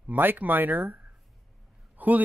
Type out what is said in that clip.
Mike Minor, Julio.